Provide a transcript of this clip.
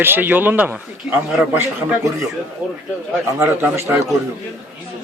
Her şey yolunda mı? Ankara Başbakanı görüyor. Ankara Danıştay'ı görüyor.